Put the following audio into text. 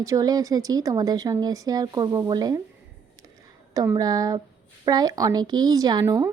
চলে এসেছি তোমাদের সঙ্গে শেয়ার করব বলে। তোমরা প্রায় অনেকেই জানো।